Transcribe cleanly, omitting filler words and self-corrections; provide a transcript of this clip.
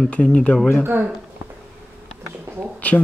Ты недоволен? Такая... Это же плохо. Чем?